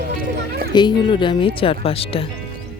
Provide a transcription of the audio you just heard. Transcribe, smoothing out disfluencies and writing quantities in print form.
এই হলো ড্যামের চারপাশটা।